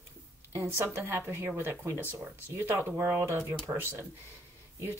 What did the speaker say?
And something happened here with that Queen of Swords. You thought the world of your person. You